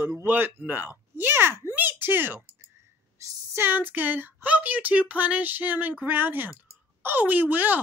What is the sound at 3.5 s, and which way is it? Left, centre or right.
Speech, right.